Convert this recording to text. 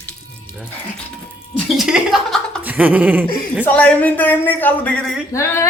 শালা এমনি তো এমনি কালো দেখে দেখি। না।